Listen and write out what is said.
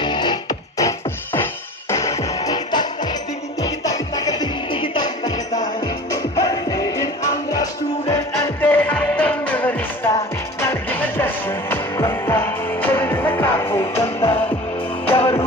Made in Andhra student అంటే అర్థం వివరిస్తా. నలిగిన డ్రెస్ కొంత, చదివిన కాపు కొంత, ఎవరు.